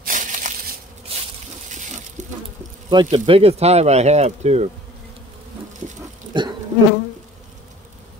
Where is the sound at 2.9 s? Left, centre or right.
Centre.